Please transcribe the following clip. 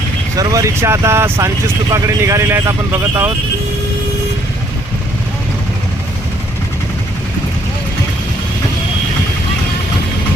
सर्व रिक्षा आता सांची स्तूपाकडे निघालेल्या आहेत, आपण बघत आहोत.